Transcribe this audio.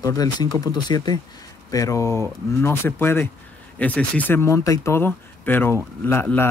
Del 5.7, pero no se puede. Ese sí se monta y todo, pero la